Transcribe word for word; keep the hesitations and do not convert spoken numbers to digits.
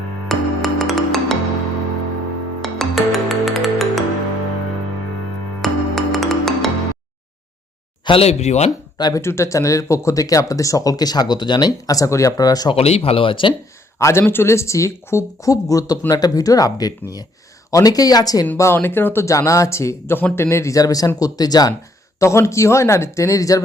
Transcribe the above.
Hello everyone, private tutor চ্যানেলের পক্ষ থেকে আপনাদের সকলকে স্বাগত জানাই। আশা করি আপনারা সকলেই ভালো আছেন। আজ আমি চলে এসেছি খুব খুব গুরুত্বপূর্ণ একটা ভিডিওর আপডেট নিয়ে। অনেকেই আছেন বা অনেকের হয়তো জানা আছে, যখন ট্রেনের রিজার্ভেশন করতে যান তখন কি হয় না, ট্রেনের রিজার্ভেশন।